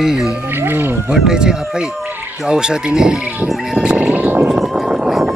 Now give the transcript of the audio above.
यो बट्टै चाहिँ आफै त्यो औषधि नै हुने रहेछ। औषधिको रूपमै।